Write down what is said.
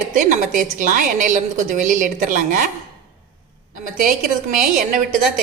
எடுத்து நம்ம தேய்ச்சிக்கலாம். எண்ணெயிலேருந்து கொஞ்சம் வெளியில் எடுத்துடலாங்க. நம்ம தேய்க்கிறதுக்குமே எண்ணெய் விட்டு தான்.